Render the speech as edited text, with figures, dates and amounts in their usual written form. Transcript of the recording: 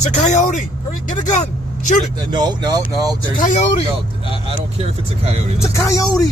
It's a coyote! Hurry, get a gun! Shoot it! No, no, no. It's a coyote! No, I don't care if it's a coyote. It's a coyote!